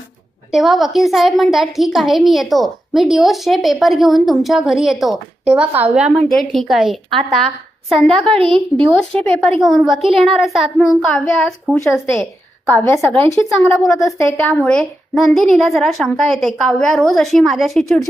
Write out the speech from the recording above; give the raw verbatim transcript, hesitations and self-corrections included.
तेव्हा वकील साहेब म्हणतात, ठीक आहे, मी येतो, मी डिवोर्सचे पेपर घेऊन तुमच्या घरी येतो. तेव्हा काव्या म्हणते, ठीक आहे. आता संध्याकाळी डिवोर्सचे पेपर घेऊन वकील येणार असतात म्हणून काव्या आज खुश असते. काव्या सगळ्यांशीच चांगला बोलत असते, त्यामुळे नंदिनीला जरा शंका येते, काव्या रोज अशी माझ्याशी चिडचिड.